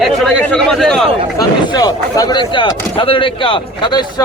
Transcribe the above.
100 টাকা, 100 কম আছে তো। 2600, 26 টাকা, 27 টাকা, 2700।